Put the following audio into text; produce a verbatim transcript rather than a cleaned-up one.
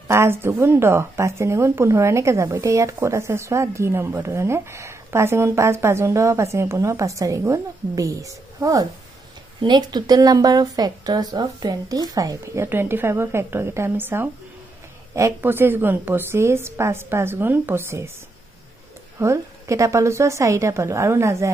পাঁচ দুগুণ দহ পাঁচ তিনি গুণ পোন্ধৰ এনেকৈ যাব এতিয়া ইয়াত ক'ত আছে চোৱা ডি নম্বৰটো হয়নে পাঁচ গুণ পাঁচ পাঁচ গুণ দহ পাঁচ তিনি পোন্ধৰ পাঁচ চাৰি গুণ বিছ হ'ল next total number of factors of twenty five এতিয়া টুৱেণ্টি ফাইভৰ ফেক্টৰকেইটা আমি চাওঁ এক পঁচিছ গুণ পঁচিছ পাঁচ পাঁচ গুণ পঁচিছ হ'ল কেইটা পালোঁ চোৱা চাৰিটা পালোঁ আৰু নাযায়।